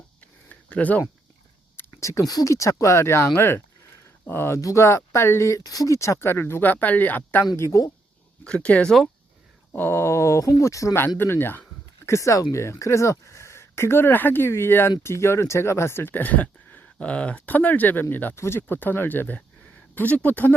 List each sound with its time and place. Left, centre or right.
0.2 s a sound: centre
2.0 s speech: left
7.5 s speech: left
8.4 s speech: centre
9.7 s speech: left
11.2 s speech: left
12.0 s speech: left